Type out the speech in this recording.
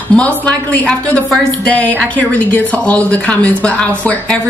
Most likely after the first day, I can't really get to all of the comments, but I'll forever